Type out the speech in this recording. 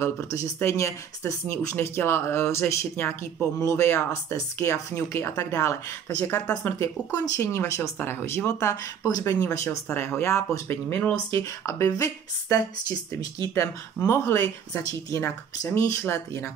Protože stejně jste s ní už nechtěla řešit nějaký pomluvy a stesky a fňuky a tak dále. Takže karta smrt je ukončení vašeho starého života, pohřbení vašeho starého já, pohřbení minulosti, aby vy jste s čistým štítem mohli začít jinak přemýšlet, jinak.